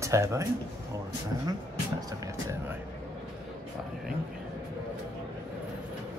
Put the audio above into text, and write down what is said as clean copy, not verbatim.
Turbo or a fan? That's definitely a turbo, I think.